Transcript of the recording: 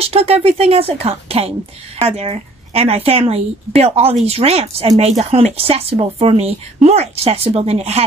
Took everything as it came. Brother and my family built all these ramps and made the home accessible for me, more accessible than it had.